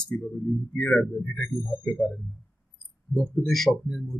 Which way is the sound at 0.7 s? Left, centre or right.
Centre.